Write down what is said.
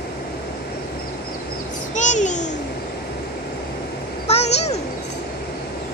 Spinning. Balloons.